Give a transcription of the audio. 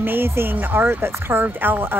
Amazing art that's carved out